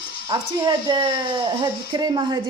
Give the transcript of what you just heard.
عرفتي هاد الكريمة هادي.